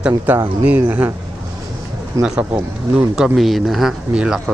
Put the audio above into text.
ต่างๆ นี่นะฮะ นะครับผมนู่นก็มีนะฮะ มีหลาก